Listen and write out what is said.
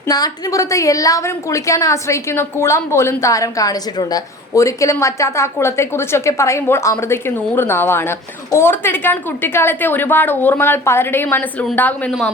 നാട്ടിന് പുറത്ത് എല്ലാവരും കുളിക്കാൻ ആശ്രയിക്കുന്ന കുളം പോലും താരം കാണിച്ചിട്ടുണ്ട്. ഒരിക്കലും വറ്റാത്ത ആ കുളത്തെക്കുറിച്ചൊക്കെ പറയുമ്പോൾ അമൃതയ്ക്ക് 100 നാവാണ്. ഓർത്തെടുക്കാൻ കുട്ടിക്കാലത്തെ ഒരുപാട് ഓർമ്മകൾ പലരുടെയും മനസ്സിൽ ഉണ്ടാകുമെന്നും.